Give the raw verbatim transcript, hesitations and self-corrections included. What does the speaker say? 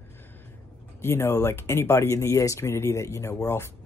You know, like anybody in the E A S community that, you know, we're all